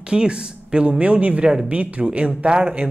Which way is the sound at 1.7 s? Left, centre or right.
Right.